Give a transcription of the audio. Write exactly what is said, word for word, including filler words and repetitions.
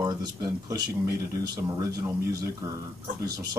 That's been pushing me to do some original music or do some